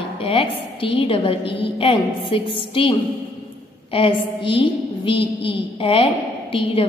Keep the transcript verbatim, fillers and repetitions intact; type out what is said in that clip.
X T double E N sixteen S E V E N T.